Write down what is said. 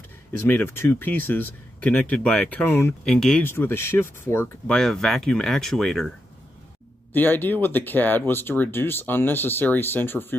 is made of two pieces connected by a cone engaged with a shift fork by a vacuum actuator. The idea with the CAD was to reduce unnecessary centrifugal